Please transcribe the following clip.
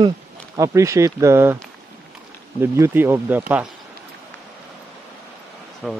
Appreciate the beauty of the path. So.